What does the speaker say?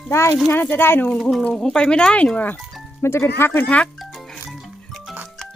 ได้พี่น่าจะได้หนูคงไปไม่ได้หนูอะมันจะเป็นพักเป็นพัก